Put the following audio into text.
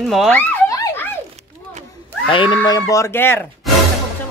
Mo. Kainin mo yung burger.